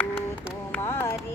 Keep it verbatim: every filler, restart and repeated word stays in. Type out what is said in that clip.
তোমারি।